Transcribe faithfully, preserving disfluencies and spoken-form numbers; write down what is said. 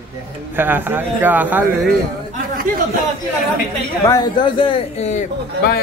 Cabal, le dije. Vaya, entonces, eh, vaya.